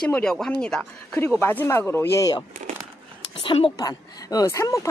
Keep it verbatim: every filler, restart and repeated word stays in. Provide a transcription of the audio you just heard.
심으려고 합니다. 그리고 마지막으로 얘요. 삽목판. 어, 삽목판.